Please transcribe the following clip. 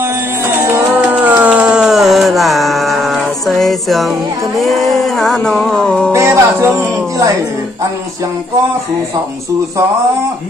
Ơ, lả say sương ꞌcọ ꞌnị hả ꞌnọ. Pé ꞌva sương ꞌchí đảy ăn siêng ꞌcọ su song su so.